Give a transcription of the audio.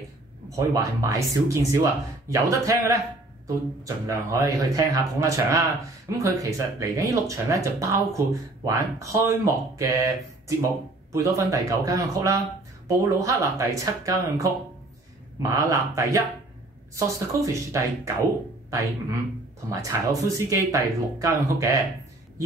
可以話係買少見少啊！有得聽嘅咧，都盡量可以去聽下捧下場啦。咁佢其實嚟緊呢六場咧，就包括玩開幕嘅節目《貝多芬第九交響曲》啦，布魯克納第七交響曲、馬勒第一、索斯塔科維奇第九、第五同埋柴可夫斯基第六交響曲嘅。